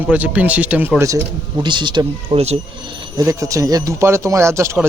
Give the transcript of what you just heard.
করেছে, pin system করেছে, গুটি সিস্টেম করেছে। এ দেখতে পাচ্ছেন, এর দুপারে তোমার অ্যাডজাস্ট করা।